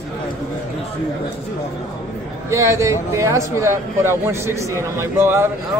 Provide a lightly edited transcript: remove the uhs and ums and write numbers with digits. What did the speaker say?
Yeah, they asked me that, but at 160, and I'm like, bro, I don't.